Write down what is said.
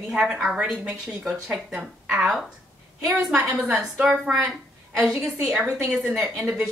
If you haven't already, make sure you go check them out. Here is my Amazon storefront. As you can see, everything is in their individual